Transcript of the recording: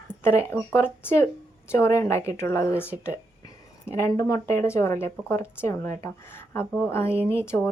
ഇത്ര കുറച്ച് ചോറേ ഉണ്ടാക്കിയിട്ടുള്ളൂ അത് വെച്ചിട്ട്. 2 മുട്ടയുടെ ചോറല്ലേ, അപ്പോൾ കുറച്ചേ ഉള്ളൂ കേട്ടോ. അപ്പോൾ ഇനി ചോറ്.